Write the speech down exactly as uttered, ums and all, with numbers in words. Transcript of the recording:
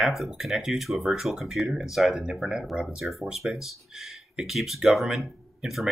App that will connect you to a virtual computer inside the NIPRNet at Robins Air Force Base. It keeps government information.